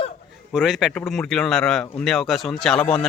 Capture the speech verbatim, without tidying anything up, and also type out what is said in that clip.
బరువు అయితే పెట్ట ఇప్పుడు మూడు కిలోలున్నర ఉండే అవకాశం ఉంది. చాలా బాగుంది.